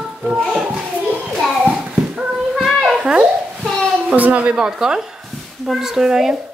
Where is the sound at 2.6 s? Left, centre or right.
Centre.